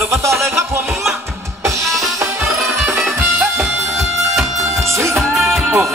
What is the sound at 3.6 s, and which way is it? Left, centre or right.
Music, right.